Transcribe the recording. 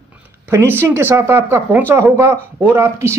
finishing के साथ आपका पहुंचा होगा और आप किसी